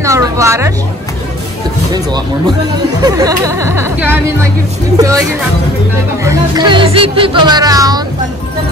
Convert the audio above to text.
Or water? The cocaine's a lot more money. Yeah, I mean, like, you feel like you have to pick that up. Crazy people around.